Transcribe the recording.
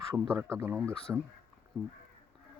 সুন্দর একটা দোলন দেখছেন।